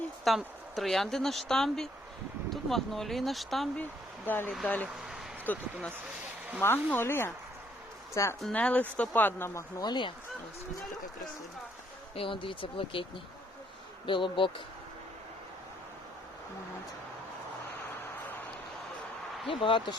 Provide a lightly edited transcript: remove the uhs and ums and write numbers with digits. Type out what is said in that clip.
Там троянди на штамбі, тут магнолії на штамбі. Далі, далі. Хто тут у нас? Магнолія. Це не листопадна магнолія. Ось вона така красива. І вон, дивіться, блакитні. Білобок. От. Є багато.